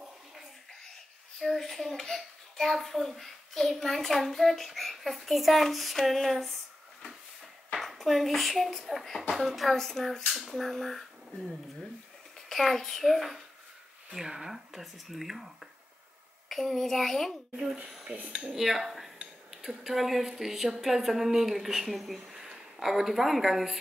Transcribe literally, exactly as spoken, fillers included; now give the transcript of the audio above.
So schön davon, die manche haben so, dass die Sonne schön ist. Guck mal, wie schön es von außen aussieht, Mama. Mhm. Total schön. Ja, das ist New York. Können wir da hin? Blut bisschen. Ja, total heftig. Ich habe gleich seine Nägel geschnitten. Aber die waren gar nicht so.